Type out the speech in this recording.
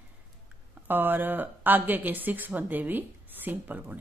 और आगे के 6 फंदे भी सिंपल बुने।